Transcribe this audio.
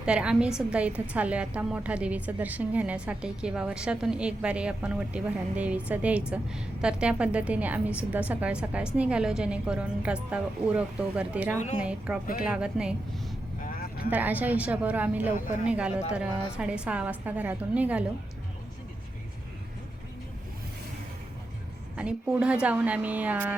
तर आम्ही सुद्धा इथं चाललो आहे आता मोठा देवीचं दर्शन घेण्यासाठी किंवा वर्षातून एक बारी आपण वटी भरण देवीचं द्यायचं. तर त्या पद्धतीने आम्ही सुद्धा सकाळ सकाळीच निघालो, जेणेकरून रस्ता उरकतो, गर्दी राहत नाही, ट्रॉफिक लागत नाही. तर अशा हिशोबावर आम्ही लवकर निघालो. तर 6:30 वाजता घरातून निघालो आणि पुढं जाऊन आम्ही.